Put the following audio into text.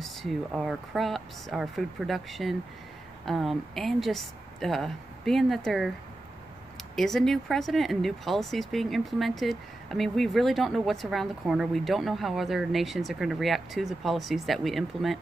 To our crops, our food production, and just being that there is a new president and new policies being implemented. I mean, we really don't know what's around the corner. We don't know how other nations are going to react to the policies that we implement.